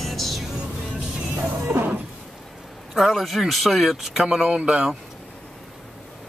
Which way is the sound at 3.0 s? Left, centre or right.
Centre.